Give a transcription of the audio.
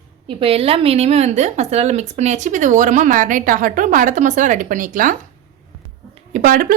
இப்போ எல்லா மீனையுமே வந்து மசாலாவில் மிக்ஸ் பண்ணியாச்சு. இப்போ இது ஓரமாக மேரினேட் ஆகட்டும். இப்போ அடுத்த மசாலா ரெடி பண்ணிக்கலாம். இப்போ அடுப்பில்